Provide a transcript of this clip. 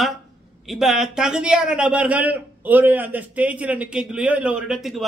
இப்ப தகுதியான நபர்கள் ஒரு அந்த ஸ்டேஜில் நிற்கலையோ இல்லை ஒரு இடத்துக்கு.